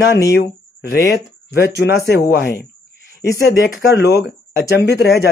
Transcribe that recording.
नींव रेत व चूना से हुआ है। इसे देखकर लोग अचंभित रह जाते।